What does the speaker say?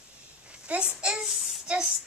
This is just